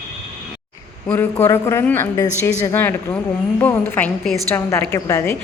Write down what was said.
ஒரு கொர கொரன்னு அந்த ஸ்டேஜை தான் எடுக்கணும். ரொம்ப வந்து ஃபைன் பேஸ்ட்டாக வந்து அரைக்கக்கூடாது.